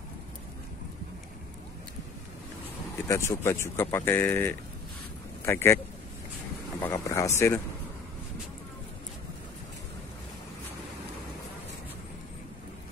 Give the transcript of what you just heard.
Kita coba juga pakai tegek, apakah berhasil?